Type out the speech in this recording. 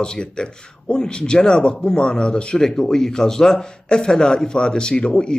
Vaziyette. Onun için Cenab-ı Hak bu manada sürekli o ikazla efela ifadesiyle o